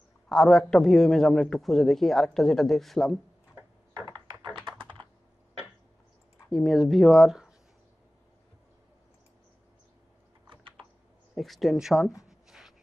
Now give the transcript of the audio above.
আরও একটা view image আমরা একটু খুঁজে দেখি। আরেকটা যেটা দেখছিলাম, image viewer extension.